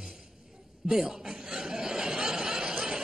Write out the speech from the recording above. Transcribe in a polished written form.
Bill.